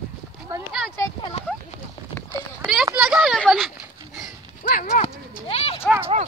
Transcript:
બંધ છે એટલે રેસ લગાવે બંધ.